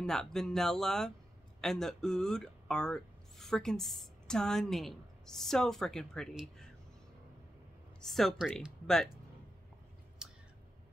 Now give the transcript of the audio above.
And that vanilla and the oud are freaking stunning. So freaking pretty. So pretty. But